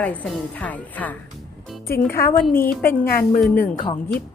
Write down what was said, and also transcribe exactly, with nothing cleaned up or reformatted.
รษณีย์ไทยค่ะ สินค้าวันนี้เป็นงานมือหนึ่งของญี่